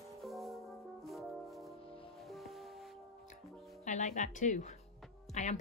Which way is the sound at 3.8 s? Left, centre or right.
Left.